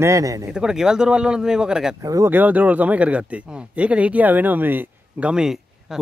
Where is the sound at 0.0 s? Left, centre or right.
Right.